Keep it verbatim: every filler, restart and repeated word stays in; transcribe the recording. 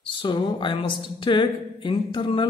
So I must take internal.